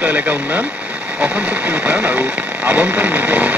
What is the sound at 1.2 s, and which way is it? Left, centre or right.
Radio, right.